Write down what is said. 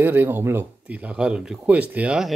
Reng reng a awm lo tih hla kha rawn request leh a.